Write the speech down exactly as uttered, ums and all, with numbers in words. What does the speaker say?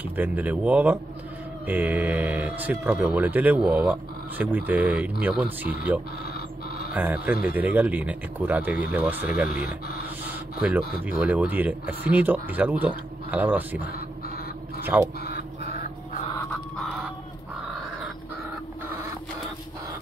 Chi vende le uova, e se proprio volete le uova seguite il mio consiglio, eh, prendete le galline e curatevi le vostre galline. Quello che vi volevo dire è finito, vi saluto, alla prossima, ciao!